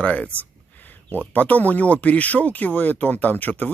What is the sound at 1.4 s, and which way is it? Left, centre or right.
Speech, left.